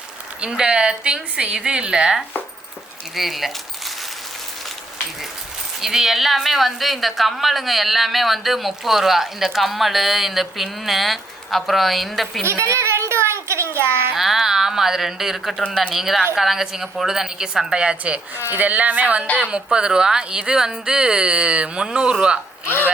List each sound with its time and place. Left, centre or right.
0.4 s a woman's voice: centre
5.8 s a woman's voice: centre
12.5 s a sound: right
14.1 s a woman's voice: centre
22.6 s speech: left